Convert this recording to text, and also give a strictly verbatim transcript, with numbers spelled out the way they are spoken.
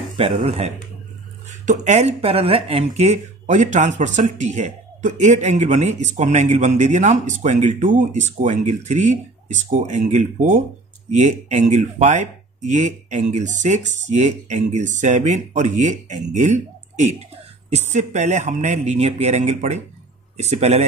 Parallel है। तो L parallel है एम के और ये ट्रांसवर्सल टी है, तो एट एंगल बने। इसको हमने एंगल वन दे दिया नाम, इसको एंगल टू, इसको एंगल थ्री, इसको एंगल फोर, ये एंगल फाइव, ये एंगल सिक्स, ये एंगल सेवन और ये एंगल एट। इससे पहले हमने linear pair angle पढ़े, इससे पहले।